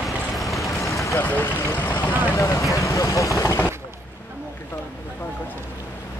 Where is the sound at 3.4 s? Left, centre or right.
Left.